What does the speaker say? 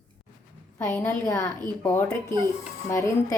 ఫైనల్గా ఈ పౌడర్కి మరింత.